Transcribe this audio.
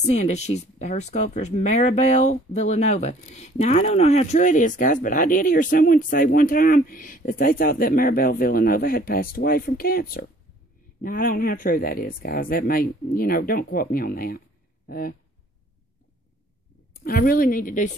Cinda. Her sculptor is Maribel Villanova. Now, I don't know how true it is, guys, but I did hear someone say one time that they thought that Maribel Villanova had passed away from cancer. Now, I don't know how true that is, guys. That may, you know, don't quote me on that. I really need to do